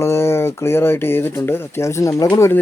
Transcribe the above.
ക്ലിയറായിട്ട് ചെയ്തിട്ടുണ്ട്. അത്യാവശ്യം നമ്മളെ കൊണ്ട് വരുന്ന.